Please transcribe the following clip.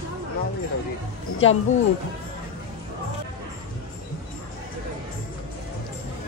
Jambu.